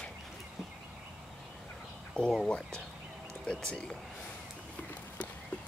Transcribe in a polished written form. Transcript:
Or what? Let's see.